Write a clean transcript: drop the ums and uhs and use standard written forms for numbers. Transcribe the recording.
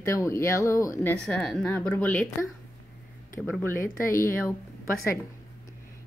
Então, yellow na borboleta, que é a borboleta e é o passarinho.